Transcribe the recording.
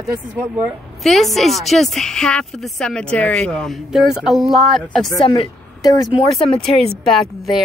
This is what we're. This is just half of the cemetery. Yeah, there's a lot of cemeteries. There's more cemeteries back there.